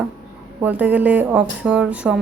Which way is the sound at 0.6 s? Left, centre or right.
Centre.